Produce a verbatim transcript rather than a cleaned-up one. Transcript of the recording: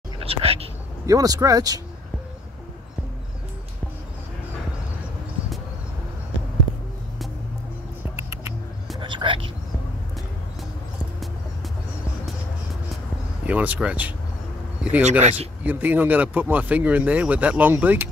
You want to scratch? You want to scratch? You think I'm gonna? You think I'm gonna put my finger in there with that long beak?